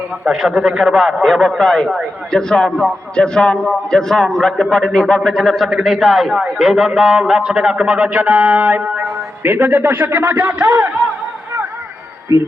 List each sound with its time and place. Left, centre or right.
0.3 s a man's voice: centre
12.3 s a man's voice: right